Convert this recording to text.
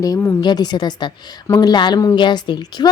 मुंग्या दिसत असतात. मग लाल मुंग्या असतील किंवा